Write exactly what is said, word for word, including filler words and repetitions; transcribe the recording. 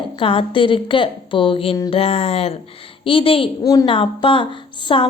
காத்திருக்க போகின்றார். இதை உன் அப்பா.